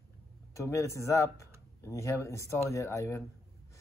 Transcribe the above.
2 minutes is up and you haven't installed it yet, Ivan.